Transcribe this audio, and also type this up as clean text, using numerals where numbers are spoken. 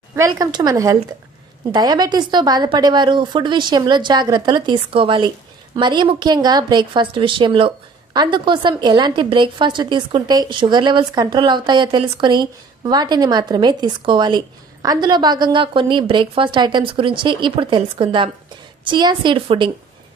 Welcome to మన health. డయాబెటీస్తో బాధపడేవారు food విషయంలో జాగ్రత్తలు తీసుకోవాలి, మరీ ముఖ్యంగా బ్రేక్ఫాస్ట్ విషయంలో. అందుకోసం ఎలాంటి బ్రేక్ఫాస్ట్ తీసుకుంటే sugar levels control అవుతాయో తెలుసుకుని వాటిని మాత్రమే తీసుకోవాలి. అందులో భాగంగా కొన్ని బ్రేక్ఫాస్ట్ ఐటమ్స్ గురించి ఇప్పుడు తెలుసుకుందాం. Chia seed pudding.